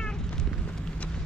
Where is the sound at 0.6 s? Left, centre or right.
Left.